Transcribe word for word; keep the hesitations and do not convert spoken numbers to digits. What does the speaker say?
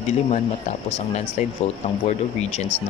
Diliman matapos ang landslide vote ng Board of Regents.